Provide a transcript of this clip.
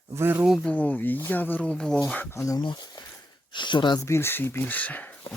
Вирубував, і я вирубував, але воно щораз більше і більше.